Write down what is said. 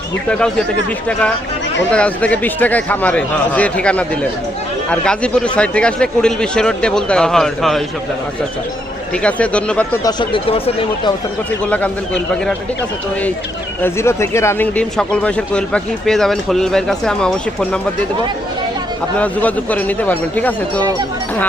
ভুলতা গাউসিয়া থেকে 20 টাকা। ভুলতা গাছ থেকে 20 টাকায় খামারে যে ঠিকানা দিলেন। আর গাজীপুরের সাইড থেকে আসলে কুড়িল বিশ্ব রোড দিয়ে ভুলতা গাছ। হ্যাঁ, এইসব জায়গা। আচ্ছা আচ্ছা, ঠিক আছে, ধন্যবাদ। তো দর্শক দেখতে পাচ্ছেন এই মুহূর্তে অবস্থান করছি গোলাকান্দাইল কোয়েল পাখির হাটে, ঠিক আছে। তো এই জিরো থেকে রানিং ডিম সকল বয়সের কোয়েল পাখি পেয়ে যাবেন খলিল ভাইয়ের কাছে। আমি অবশ্যই ফোন নাম্বার দিয়ে দেবো, আপনারা যোগাযোগ করে নিতে পারবেন, ঠিক আছে। তো।